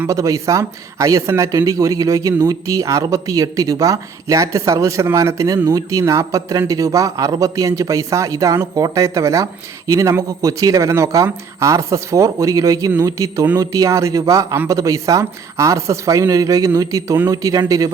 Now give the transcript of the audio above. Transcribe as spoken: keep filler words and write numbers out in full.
അമ്പത് പൈസ. I S N R ട്വൻറ്റിക്ക് ഒരു കിലോയ്ക്ക് നൂറ്റി അറുപത്തി എട്ട് രൂപ. ലാറ്റക്സ് അറുപത് ശതമാനത്തിന് നൂറ്റി നാൽപ്പത്തിരണ്ട് രൂപ അറുപത്തിയഞ്ച് പൈസ. ഇതാണ് കോട്ടയത്തെ വില. ഇനി നമുക്ക് കൊച്ചിയിലെ വില നോക്കാം. R S S four ഒരു കിലോയ്ക്ക് നൂറ്റി തൊണ്ണൂറ്റിയാറ് രൂപ അമ്പത് പൈസ. R S S ഫൈവിന് ഒരു കിലോയ്ക്ക് നൂറ്റി തൊണ്ണൂറ്റി രണ്ട് രൂപ.